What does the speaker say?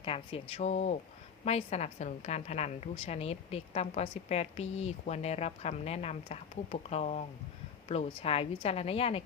การเสี่ยงโชค ไม่สนับสนุนการพนันทุกชนิด เด็กต่ำกว่า 18 ปี ควรได้รับคำแนะนำจากผู้ปกครอง โปรดใช้วิจารณญาณใน